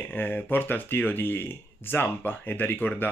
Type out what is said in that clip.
Porta al tiro di Zampa, è da ricordare.